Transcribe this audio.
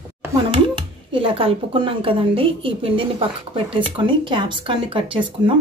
మనము ఇలా కలుపుకున్నాం కదండి. ఈ పిండిని పక్కకు పెట్టేసుకొని క్యాప్సికాన్ని కట్ చేసుకుందాం.